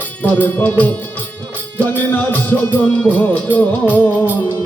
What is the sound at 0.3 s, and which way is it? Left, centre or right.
Music, left.